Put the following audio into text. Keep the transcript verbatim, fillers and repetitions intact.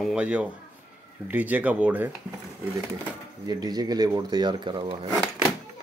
ये डीजे का बोर्ड है, ये देखिए ये डीजे के लिए बोर्ड तैयार करा हुआ है।